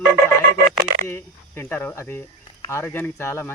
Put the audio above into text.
నుంచి ఆయిల్ కూడా తీసి తింటారు. అది ఆరోగ్యానికి చాలా.